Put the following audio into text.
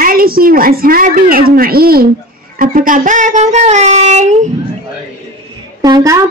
Alihi wa ashabihi ajma'in. Apa khabar kawan-kawan? Kawan-kawan.